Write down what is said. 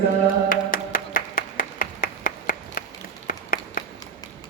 (no speech)